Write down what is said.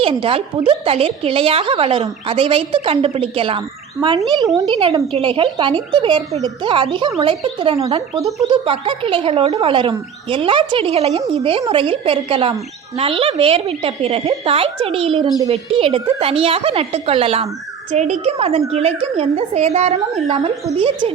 என்றால் புது தளிர் கிளையாக வளரும். அதை வைத்து கண்டுபிடிக்கலாம். மண்ணில் ஊன்றி நடும் கிளைகள் தனித்து வேர்பிடித்து அதிக முளைப்பு திறனுடன் புது புது பக்க கிளைகளோடு வளரும். எல்லா செடிகளையும் இதே முறையில் பெருக்கலாம். நல்ல வேர் விட்ட பிறகு தாய் செடியிலிருந்து வெட்டி எடுத்து தனியாக நட்டுக்கொள்ளலாம். செடிக்கும் அதன் கிளைக்கும் எந்த சேதாரமும் இல்லாமல் புதிய செடி.